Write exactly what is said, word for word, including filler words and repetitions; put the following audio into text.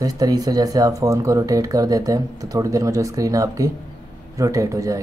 तो इस तरीके से जैसे आप फ़ोन को रोटेट कर देते हैं तो थोड़ी देर में जो स्क्रीन है आपकी रोटेट हो जाएगी।